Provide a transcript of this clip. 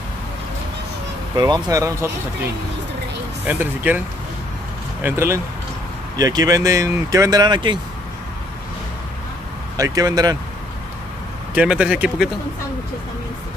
Pero vamos a agarrar nosotros aquí. Entren si quieren. Éntrenle. Y aquí venden... ¿Qué venderán aquí? ¿Ahí qué venderán? ¿Quieren meterse aquí poquito? Son sándwiches también.